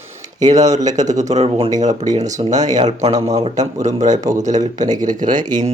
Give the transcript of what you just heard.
ஏதாவது ஒரு இலக்கத்துக்கு தொடர்பு கொண்டீங்க அப்படின்னு சொன்னால் யாழ்ப்பாணம் மாவட்டம் உரும்பிராய் பகுதியில் விற்பனைக்கு இருக்கிற இந்த